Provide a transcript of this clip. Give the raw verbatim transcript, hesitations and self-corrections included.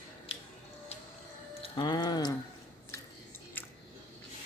Mm.